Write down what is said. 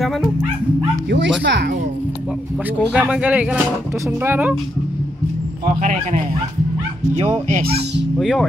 Man no. US ba? Oh. Baskuga man gali ka ng tusunra no? Oh, kare kare. US. O.